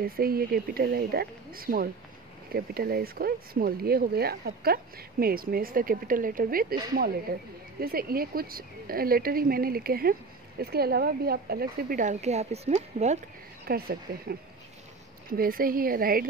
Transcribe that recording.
जैसे ये कैपिटल है, इधर स्मॉल, कैपिटल है इसको स्मॉल। ये हो गया आपका match the capital letter with small letter। जैसे ये कुछ लेटर ही मैंने लिखे हैं, इसके अलावा भी आप अलग से भी डाल के आप इसमें वर्क कर सकते हैं। वैसे ही है राइट।